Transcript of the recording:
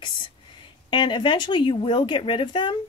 And eventually you will get rid of them.